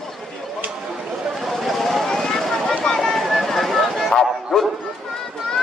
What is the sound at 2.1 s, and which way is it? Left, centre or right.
Vehicle, centre.